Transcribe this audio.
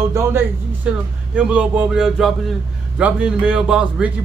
Donate. You can send an envelope over there, drop it in the mailbox. Ricky.